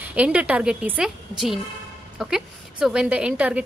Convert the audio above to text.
End target is a gene. Okay, so when the end target